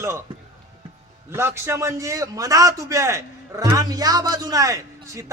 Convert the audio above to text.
लक्ष म्हणजे मधात उभे आहे, राम या बाजून आहे, सीता.